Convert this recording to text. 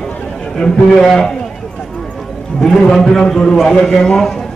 ఎంపీగా ఢిల్లీ పంపినాం చూడు, వాళ్ళకేమో.